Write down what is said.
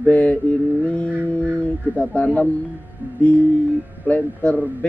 B ini kita tanam di planter B.